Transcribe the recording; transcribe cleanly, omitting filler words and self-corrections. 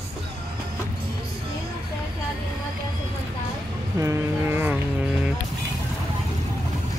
Sí, no sé si a alguien más le hace falta algo.